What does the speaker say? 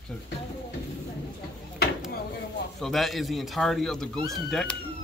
So that is the entirety of the Ghosty deck.